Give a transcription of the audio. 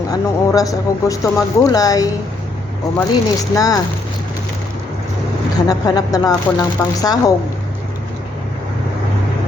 Anong oras ako gusto maggulay o malinis na. Hanap-hanap na lang ako ng pangsahog.